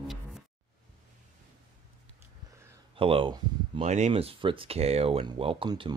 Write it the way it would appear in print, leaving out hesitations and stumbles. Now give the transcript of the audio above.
Hello, my name is Fritz Kaough, and welcome to